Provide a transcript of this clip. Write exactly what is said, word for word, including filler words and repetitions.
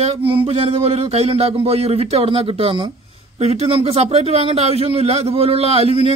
മുമ്പ് ഞാനിതുപോലൊരു കയ്യിലുണ്ടാക്കുമ്പോൾ ഈ റിവിറ്റ് എവിടെ നിന്നാണ് കിട്ടുകയെന്ന്. റിവിറ്റ് നമുക്ക് സെപ്പറേറ്റ് വാങ്ങേണ്ട ആവശ്യമൊന്നുമില്ല. ഇതുപോലുള്ള അലുമിനിയം.